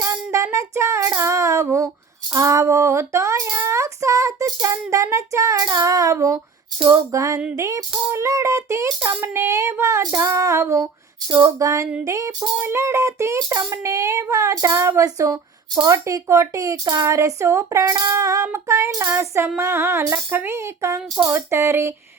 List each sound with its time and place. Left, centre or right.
0.3 s female singing: right
2.3 s music: right
3.6 s child singing: right
5.1 s speech: right
7.5 s child singing: right
11.4 s speech: right
12.5 s child singing: right
15.0 s speech: right
18.1 s child singing: right